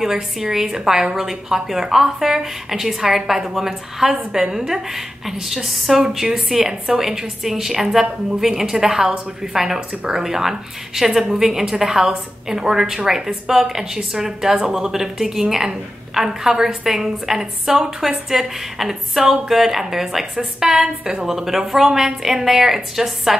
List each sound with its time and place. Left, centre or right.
0.0 s a woman's voice: centre
6.6 s a woman's voice: centre